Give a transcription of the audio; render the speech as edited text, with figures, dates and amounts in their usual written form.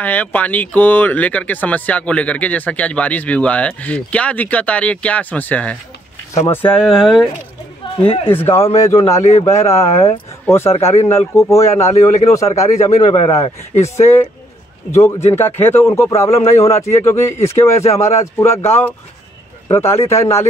है पानी को लेकर के, समस्या को लेकर के, जैसा कि आज बारिश भी हुआ है, क्या दिक्कत आ रही है, क्या समस्या है? समस्या यह है कि इस गांव में जो नाली बह रहा है वो सरकारी नलकूप हो या नाली हो, लेकिन वो सरकारी ज़मीन में बह रहा है। इससे जो जिनका खेत है उनको प्रॉब्लम नहीं होना चाहिए, क्योंकि इसके वजह से हमारा पूरा गांव प्रताड़ित है। नाली।